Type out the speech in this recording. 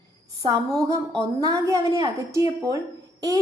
സമൂഹം ഒന്നാകെ അവനെ അകറ്റിയപ്പോൾ.